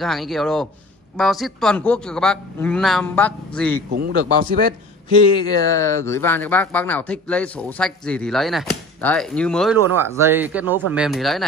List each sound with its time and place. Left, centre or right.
0.0 s speech: centre
3.9 s a man's voice: right
5.4 s speech: centre